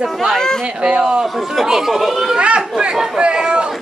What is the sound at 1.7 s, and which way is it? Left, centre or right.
Speech, centre.